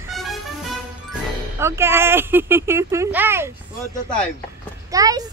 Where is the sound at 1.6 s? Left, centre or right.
Centre.